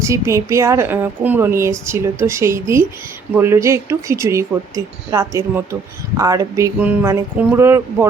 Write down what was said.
পেঁপে আর কুমড়ো নিয়ে এসেছিলো, তো সেই দিয়েই বললো যে একটু খিচুড়ি করতে রাতের মতো। আর বেগুন মানে কুমড়োর বড়।